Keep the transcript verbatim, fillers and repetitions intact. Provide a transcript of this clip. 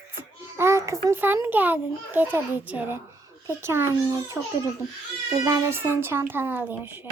Aa, kızım sen mi geldin? Geç hadi içeri. Peki anne, çok yoruldum. Dur ben de senin çantanı alayım şöyle.